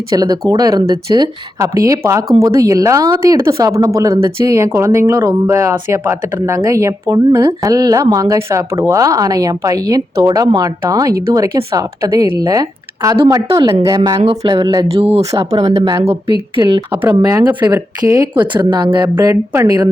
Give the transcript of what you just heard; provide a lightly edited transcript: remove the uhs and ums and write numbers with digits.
சிலது கூட இருந்துச்சு. அப்படியே பார்க்கும்போது எல்லாத்தையும் எடுத்து சாப்பிடணும் போல் இருந்துச்சு. என் குழந்தைங்களும் ரொம்ப ஆசையாக பார்த்துட்டு இருந்தாங்க. என் பொண்ணு நல்லா மாங்காய் சாப்பிடுவா. ஆனால் என் பையன் தொட மாட்டான். இது வரைக்கும் சாப்பிட்டதே இல்லை. அது மட்டும் இல்லைங்க, மேங்கோ ஃப்ளேவரில் ஜூஸ், அப்புறம் வந்து மேங்கோ பிக்கிள், அப்புறம் mango flavour cake வச்சுருந்தாங்க, ப்ரெட் பண்ணியிருந்தாங்க.